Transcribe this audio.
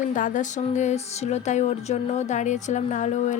দাদার সঙ্গে এসেছিলো, তাই ওর জন্য দাঁড়িয়েছিলাম, নাহলে ও।